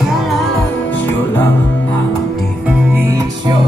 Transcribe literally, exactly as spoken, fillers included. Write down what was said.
Your love, how deep is your